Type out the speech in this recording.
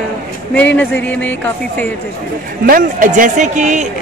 मेरे नज़रिए में काफ़ी फेयर जजमेंट। मैम, जैसे कि